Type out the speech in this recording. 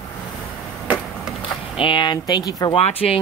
And thank you for watching.